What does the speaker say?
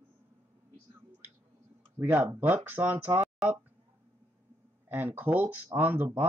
We got Bucks on top and Colts on the bottom.